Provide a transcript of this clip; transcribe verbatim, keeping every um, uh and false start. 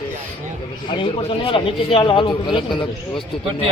અગરબત્તી છે, એ રીતનું બધું અલગ અલગ વસ્તુ તમને.